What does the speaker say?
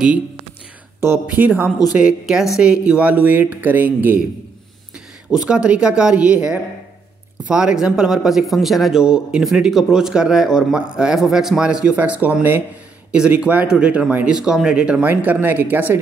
तो फिर हम उसे कैसे इवालुएट करेंगे? उसका तरीकाकार ये है, फॉर एग्जांपल हमारे पास एक फंक्शन है जो इन्फिनिटी को अप्रोच कर रहा है और f of x minus q of x को हमने is required to determine, इसको हमने डिटरमाइन करना है कि कैसे।